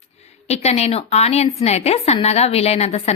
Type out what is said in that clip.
ఇక నేను ఆనియన్స్ని అయితే సన్నగా వీలైనంత.